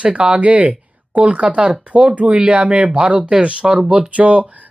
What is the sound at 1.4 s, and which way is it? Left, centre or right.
Speech, right.